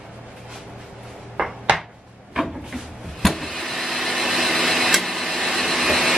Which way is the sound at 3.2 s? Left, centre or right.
Centre.